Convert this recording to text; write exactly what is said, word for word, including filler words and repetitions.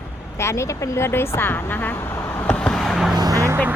แต่อันนี้จะเป็นเรือโดยสารนะคะ อันนั้นเป็น